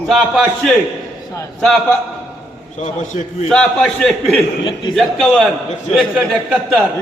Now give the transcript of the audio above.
6 500, 6 5 6 521, 51, 61, 71.